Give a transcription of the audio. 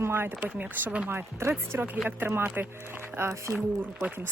Маєте, потім, якщо ви маєте 30 років, як тримати фігуру, потім.